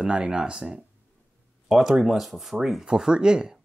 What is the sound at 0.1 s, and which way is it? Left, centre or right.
Speech, right.